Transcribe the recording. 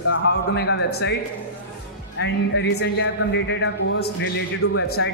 How to make a website. And recently I have completed a course related to website.